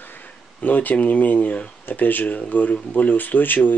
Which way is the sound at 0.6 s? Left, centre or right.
Left.